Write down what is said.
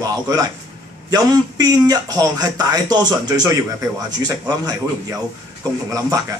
話我舉例，有邊一項係大多數人最需要嘅？譬如話煮食，我諗係好容易有共同嘅諗法嘅。